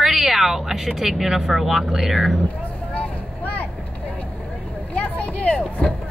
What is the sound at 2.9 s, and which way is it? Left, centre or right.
Vehicle, left.